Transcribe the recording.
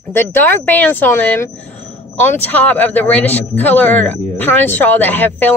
The dark bands on him on top of the reddish colored pine straw that have fell